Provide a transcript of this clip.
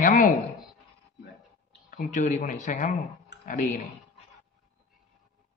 Lắm rồi. Không chơi đi, con này xanh lắm rồi. AD này.